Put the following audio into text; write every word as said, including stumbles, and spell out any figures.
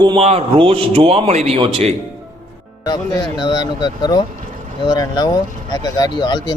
લોકોમાં રોષ જોવા મળી રહ્યો છે. ખરાબ છે અને હવે આનું કંઈક કરો, નિવારણ લાવો. આ કે ગાડીઓ હાલતી.